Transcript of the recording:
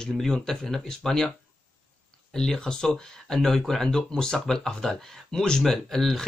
المليون طفل هنا في اسبانيا اللي خاصو انه يكون عنده مستقبل أفضل. مجمل.